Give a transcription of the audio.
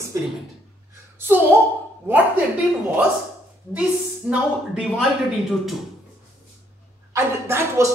Experiment. So what they did was, this now divided into two, and that was